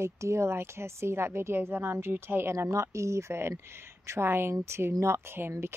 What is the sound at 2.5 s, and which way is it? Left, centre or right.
Speech, right.